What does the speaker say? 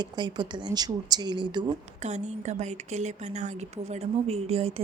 ఎక్కువ అయిపోతుందని షూట్ చేయలేదు. కానీ ఇంకా బయటికి వెళ్ళే పని ఆగిపోవడము, వీడియో అయితే.